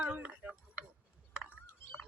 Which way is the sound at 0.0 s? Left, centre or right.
Right.